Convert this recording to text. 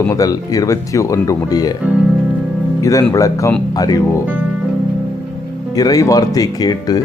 முதல் 21 முடிய. இதன் விளக்கம் அறிவோ. இறை வார்த்தை கேட்டு.